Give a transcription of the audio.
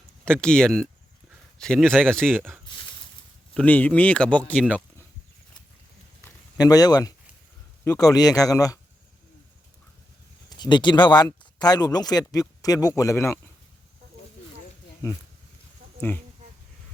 ตะกี้อั่น เห็นอยู่ไสก็ซื้อ ตัวนี้มีก็บ่กินดอก แม่นบ่ยายอ้วน อยู่เกาหลีแห่งคักกันบ่ ได้กินผักหวานถ่ายรูปลงเฟซบุ๊กหมดแล้วพี่น้อง นี่